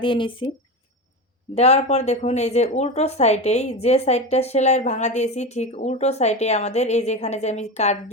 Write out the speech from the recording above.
দিয়ে নিছি। দেওয়ার পর দেখুন এই যে উল্টো সাইডেই যে সাইডটা সেলাইয়ের ভাঙা দিয়েছি ঠিক উল্টো সাইডে আমাদের এই যে এখানে যে আমি কাট।